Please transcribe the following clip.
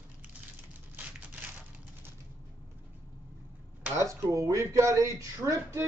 That's cool. We've got a triptych.